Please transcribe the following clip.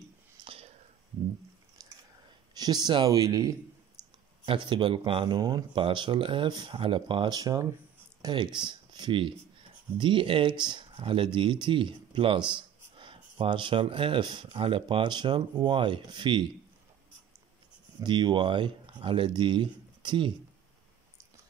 شو تساوي لي؟ اكتب القانون: partial f على partial x في dx على dt plus partial f على partial y في dy على dt.